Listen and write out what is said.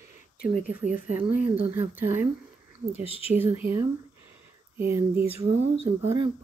To make it for your family and don't have time. Just cheese and ham and these rolls and butter.